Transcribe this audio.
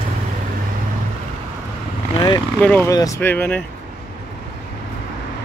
Right, we're over this way, Winnie.